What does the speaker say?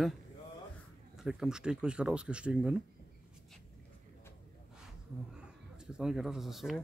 Direkt am Steg, wo ich gerade ausgestiegen bin. So. Ich hätte jetzt auch nicht gedacht, dass das so.